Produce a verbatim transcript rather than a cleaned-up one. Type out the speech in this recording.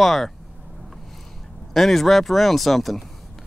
Wire. And he's wrapped around something.